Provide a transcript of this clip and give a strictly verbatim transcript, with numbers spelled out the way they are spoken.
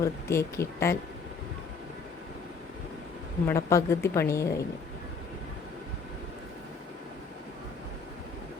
വൃത്തിയാക്കിയിട്ടാൽ നമ്മുടെ പകുതി പണി കഴിഞ്ഞു.